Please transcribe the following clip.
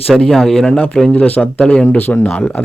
சரியாக, ஏனென்னா பிரெஞ்சில் சத்தலை என்று சொன்னால்.